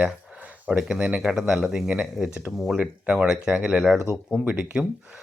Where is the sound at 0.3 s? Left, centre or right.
Centre.